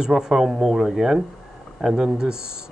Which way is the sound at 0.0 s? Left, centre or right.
Centre.